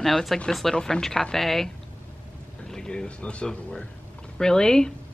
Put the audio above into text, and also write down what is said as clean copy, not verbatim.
No, it's like this little French cafe. They gave us no silverware. Really?